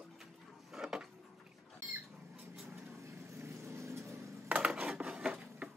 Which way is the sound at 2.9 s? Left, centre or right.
Right.